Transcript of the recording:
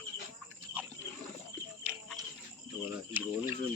Wala si Bruno.